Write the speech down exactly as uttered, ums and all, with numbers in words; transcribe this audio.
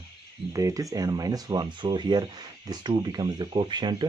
that is n minus one. So here this two becomes the coefficient.